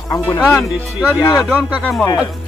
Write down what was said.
I'm gonna win this shit, yeah. Don't kakaim maus.